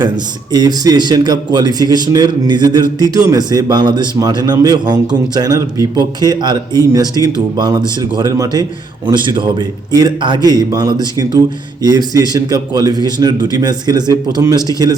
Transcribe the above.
Friends, AFC Asian cup কোয়ালিফিকেশনের নিজেদের তৃতীয় ম্যাচে বাংলাদেশ মাঠে নামবে হংকং চায়নার বিপক্ষে। আর এই ম্যাচটি কিন্তু বাংলাদেশের ঘরের মাঠে অনুষ্ঠিত হবে। এর আগে বাংলাদেশ কিন্তু AFC Asian cup কোয়ালিফিকেশনের দুটি ম্যাচ খেলেছে। প্রথম ম্যাচটি খেলেছে।